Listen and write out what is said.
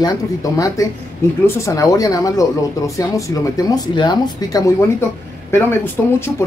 Cilantro, jitomate, incluso zanahoria, nada más lo troceamos y lo metemos y le damos, pica muy bonito. Pero me gustó mucho.